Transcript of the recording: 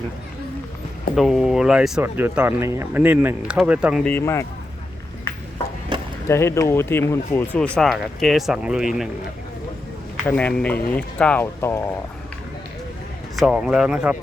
ดูไลฟ์สดอยู่ตอนนี้มันนี่หนึ่งเข้าไปต้องดีมาก จะให้ดูทีมคุณปู่สู้ซ่ากับเจสั่งลุยหนึ่งอะ คะแนนหนี9-2แล้วนะครับ